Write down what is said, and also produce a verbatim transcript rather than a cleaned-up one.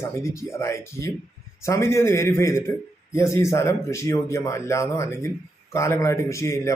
സമിതിക്ക് അത് അയക്കുകയും സമിതി അത് വെരിഫൈ ചെയ്തിട്ട് യെസ്, ഈ സ്ഥലം കൃഷിയോഗ്യമല്ലാന്നോ അല്ലെങ്കിൽ കാലങ്ങളായിട്ട് കൃഷി ചെയ്യില്ല.